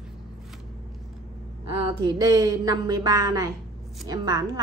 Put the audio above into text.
Thì D53 này em bán.